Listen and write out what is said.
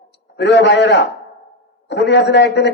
প্রিয় ভাইয়েরা, খুনি হাসিনা একদিন।